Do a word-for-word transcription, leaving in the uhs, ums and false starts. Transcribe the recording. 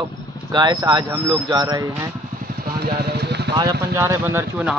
Guys आज हम लोग जा रहे हैं, कहाँ जा रहे हैं? आज अपन जा रहे हैं बंदरचुआ।